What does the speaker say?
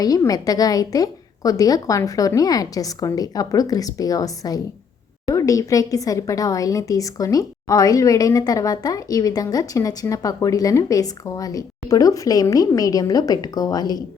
అవి మెత్తగా అయితే కొద్దిగా కార్న్ఫ్లోర్ని యాడ్ చేసుకోండి, అప్పుడు క్రిస్పీగా వస్తాయి. డీప్ ఫ్రైకి సరిపడా ఆయిల్ని తీసుకొని ఆయిల్ వేడైన తర్వాత ఈ విధంగా చిన్న చిన్న పకోడీలను వేసుకోవాలి. ఇప్పుడు ఫ్లేమ్ని మీడియంలో పెట్టుకోవాలి.